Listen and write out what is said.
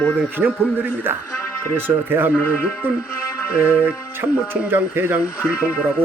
모든 기념품들입니다. 그래서 대한민국 육군 참모총장 대장 길병보라고.